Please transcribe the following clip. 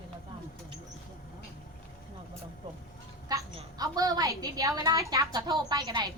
ก็เอาเบอร์ไว้ติเดี๋ยวเวลาจับก็โทรไปก็ได้.